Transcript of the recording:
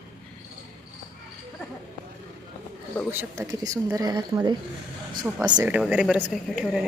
बघू शकता किती सुंदर आहे आतमध्ये. सोफा सेट वगैरे बरंच काही काही ठेवलेलं.